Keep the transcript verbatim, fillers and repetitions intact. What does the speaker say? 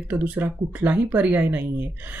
दुसरा कुठलाही पर्याय नाही आहे.